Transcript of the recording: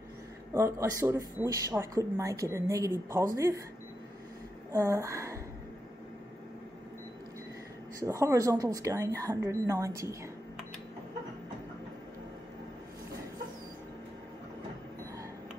Like, I sort of wish I could make it a negative positive. So the horizontal's going 190.